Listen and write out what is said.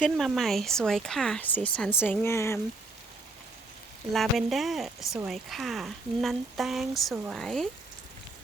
ขึ้นมาใหม่สวยค่ะ สีสันสวยงาม ลาเวนเดอร์สวยค่ะ นันแตงสวย